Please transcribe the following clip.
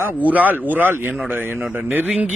ஒரு ஆள் என்னோட நெருங்கி.